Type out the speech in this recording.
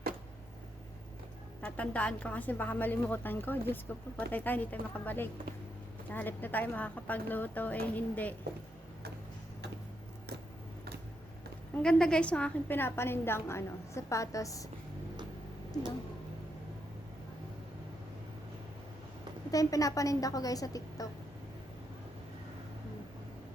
Tatandaan ko kasi baka malimutan ko. Diyos ko po, patay tayo, hindi tayo makabalik. Sa halip na tayo makakapagluto, eh hindi. Ang ganda guys yung aking pinapanindang ano, sapatos. Ano? Ito yung pinapaninda ko guys sa TikTok.